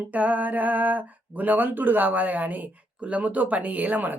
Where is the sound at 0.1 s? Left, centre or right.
Right.